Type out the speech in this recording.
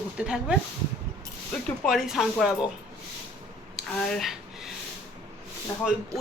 ঘুরতে থাকবে, একটু পরেই স্নান করাবো। আর দেখো।